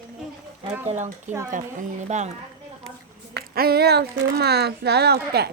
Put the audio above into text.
เราจะลองกินกับอันนี้บ้าง อันนี้เราซื้อมาแล้วเราแกะ